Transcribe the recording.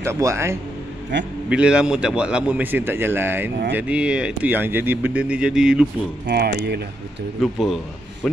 Tak buat eh. Ha? Bila lama tak buat, lama mesin tak jalan, jadi itu yang jadi benda ni jadi lupa. Ha, iyalah, betul. Lupa.